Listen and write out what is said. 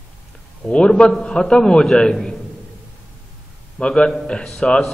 गुर्बत ख़त्म हो जाएगी, मगर एहसास।